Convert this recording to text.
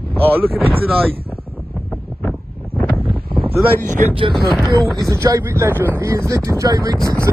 Oh, look at it today. So ladies and gentlemen, Bill is a Jaywick legend. He has lived in Jaywick since the